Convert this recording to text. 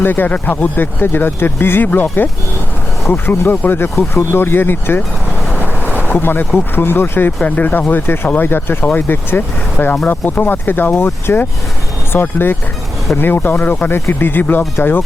লেকে একটা ঠাকুর দেখতে, যেটা হচ্ছে ডিজি ব্লকে। খুব সুন্দর করেছে, খুব সুন্দর ইয়ে নিচ্ছে, খুব মানে খুব সুন্দর সেই প্যান্ডেলটা হয়েছে, সবাই যাচ্ছে, সবাই দেখছে। তাই আমরা প্রথম আজকে যাব হচ্ছে সল্টলেক নিউ টাউনের ওখানে কি ডিজি ব্লক, যাই হোক।